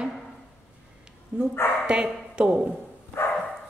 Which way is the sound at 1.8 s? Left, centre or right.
Right.